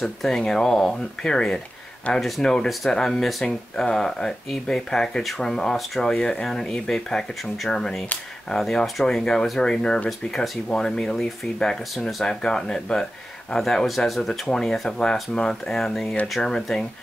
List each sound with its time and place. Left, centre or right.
0.0 s speech: centre
2.1 s speech: centre
2.4 s speech: centre
10.0 s speech: centre
10.7 s speech: centre
14.5 s speech: centre